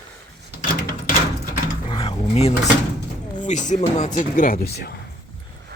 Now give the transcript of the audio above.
У мінус 18 градусів.